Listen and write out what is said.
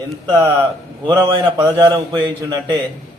ఎంత ఘోరమైన పదజాలం ఉపయోగించిందంటే.